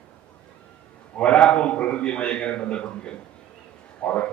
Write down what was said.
വരാഹവും പ്രകൃതിയുമായി എങ്ങനെ ബന്ധപ്പെട്ടിരിക്കുന്നു? വളരെ.